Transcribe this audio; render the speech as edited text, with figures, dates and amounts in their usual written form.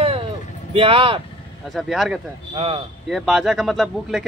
बिहार। अच्छा, बिहार गए थे। हाँ। ये बाजा का मतलब बुक लेके।